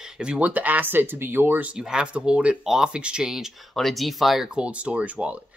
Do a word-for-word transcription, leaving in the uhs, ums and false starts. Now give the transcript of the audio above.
If you want the asset to be yours, you have to hold it off exchange on a DeFi or cold storage wallet.